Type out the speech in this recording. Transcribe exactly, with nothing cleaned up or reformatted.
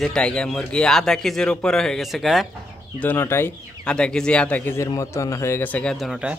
যে টাইগার মুরগি আধা কেজির উপরে হয়ে গেছে গা দোনোটাই, আধা কেজি আধা কেজির মতন হয়ে গেছে গা দোনোটা।